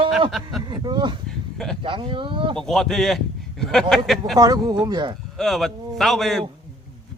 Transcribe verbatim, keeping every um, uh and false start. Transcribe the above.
จังอยู่ ปกคอที คอได้ครูคอได้ครูผมเหรอ เออว่าเศร้าไป